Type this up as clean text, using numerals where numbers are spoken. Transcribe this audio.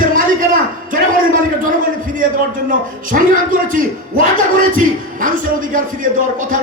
মালিকানা, জনগণের মালিকানা জনগণের ফিরিয়ে দেওয়ার জন্য সংগ্রাম করেছি, ওয়াদা করেছি, মানুষের অধিকার ফিরিয়ে দেওয়ার কথা।